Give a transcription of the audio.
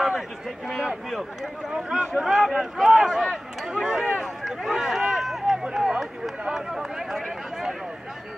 Just take your man upfield.